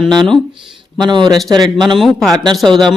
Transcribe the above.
అన్నాను, మనము రెస్టారెంట్ మనము పార్ట్నర్స్ అవుదాము.